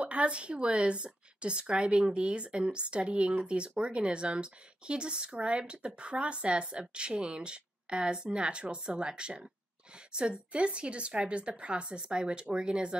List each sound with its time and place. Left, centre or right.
0.0 s speech: right